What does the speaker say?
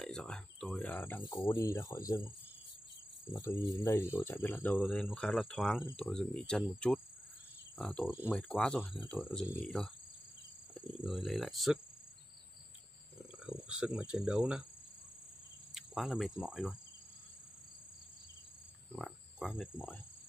Rồi, tôi đang cố đi ra khỏi rừng. Nhưng mà tôi đi đến đây thì tôi chả biết là đâu rồi, đây nó khá là thoáng, tôi dừng nghỉ chân một chút. Tôi cũng mệt quá rồi nên tôi cũng dừng nghỉ thôi, nghỉ ngơi lấy lại sức, không có sức mà chiến đấu nữa, quá là mệt mỏi luôn các bạn, quá mệt mỏi.